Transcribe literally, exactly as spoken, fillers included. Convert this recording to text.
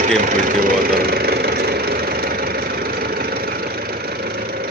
Таким культиватором.